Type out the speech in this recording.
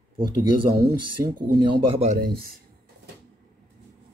Portuguesa 1, 5 União Barbarense.